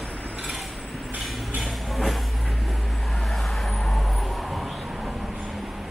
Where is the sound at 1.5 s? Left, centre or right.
Centre.